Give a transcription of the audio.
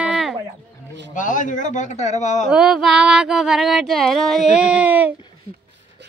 बाबा जो करा बड़ा कटा है बाबा। ओ बाबा को बरगट है रे।